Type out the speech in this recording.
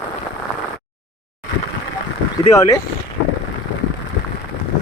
किती गावले?